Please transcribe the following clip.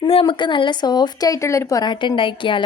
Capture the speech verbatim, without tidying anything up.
ഇന്ന് നമുക്ക് നല്ല സോഫ്റ്റ് ആയിട്ടുള്ളൊരു പൊറാട്ട ഉണ്ടാക്കിയാലോ?